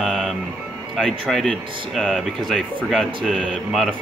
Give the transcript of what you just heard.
I tried it because I forgot to modify.